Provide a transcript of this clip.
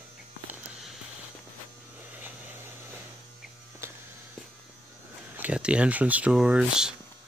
Got the entrance doors.